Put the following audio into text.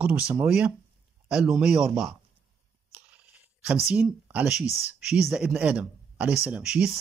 الكتب السماوية؟ قال له 104. 50 على شيث، شيث ده ابن آدم عليه السلام، شيث.